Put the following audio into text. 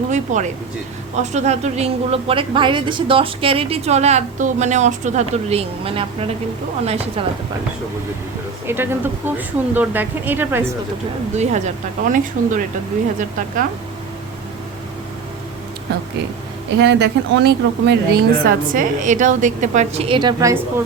রিংগুলোই পরে। অষ্টধাতুর রিংগুলো পরে। বাইরের দেশে 10 ক্যারেটই চলে, আর তো মানে অষ্টধাতুর রিং মানে আপনারা কিন্তু অনায়াসে চালাতে পারবেন। সবুজের ভিতরে আছে। এটা কিন্তু খুব সুন্দর দেখেন। এটা প্রাইস কত? 2000 টাকা। অনেক সুন্দর এটা, 2000 টাকা। ওকে, এখানে দেখেন অনেক রকমের রিংস আছে, এটাও দেখতে পাচ্ছি। এটার প্রাইস।